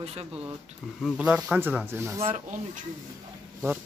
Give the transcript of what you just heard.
Койсо болот. Булар канчадан ценасы? Булар 13 000. Булар.